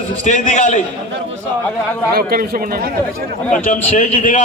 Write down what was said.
Stage దిగాలి. కొంచెం stage దిగాలి.